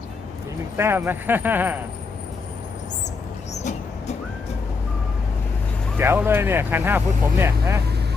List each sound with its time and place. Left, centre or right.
0.8 s speech: centre
3.5 s vehicle: left
6.0 s speech: centre